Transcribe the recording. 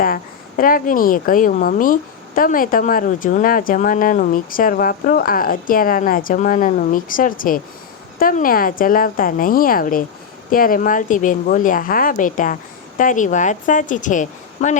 રાગિણીએ કહ્યું, મમ્મી, તમે તમારું જૂના જમાનાનું મિક્સર વાપરો, આ અત્યારના જમાનાનું મિક્સર છે, તમને આ ચલાવતા નહીં આવડે. ત્યારે માલતીબેન બોલ્યા, હા બેટા, તારી વાત સાચી છે, મને.